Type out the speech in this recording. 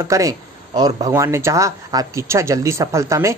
करें और भगवान ने चाहा आपकी इच्छा जल्दी सफलता में।